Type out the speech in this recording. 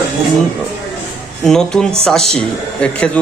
নতুন চাষি খেজুর।